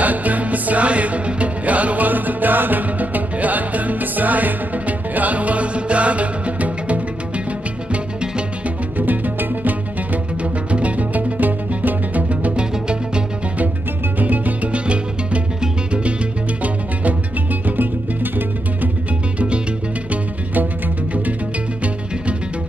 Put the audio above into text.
الدم السايل يا الورد الدابل، يا الدم السايل يا الورد الدابل.